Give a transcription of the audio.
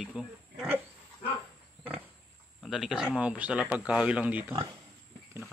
Ko. Madali kasi maubos talaga pag kahoy lang dito.